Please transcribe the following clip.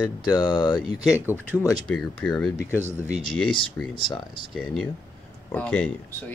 You can't go too much bigger pyramid because of the VGA screen size, can you? Or can you? So.